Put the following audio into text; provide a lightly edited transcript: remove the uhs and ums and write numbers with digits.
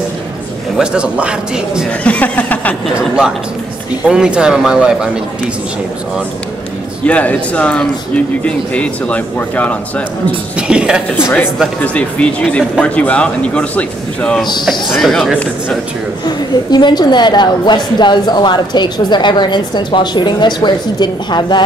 And Wes does a lot of takes. Yeah. Does a lot. The only time in my life I'm in decent shape is on these. Yeah, it's you're getting paid to like work out on set, which is Yeah, it's great because they feed you, they work you out, and you go to sleep. So there you go. It's so true. You mentioned that Wes does a lot of takes. Was there ever an instance while shooting this where he didn't have that?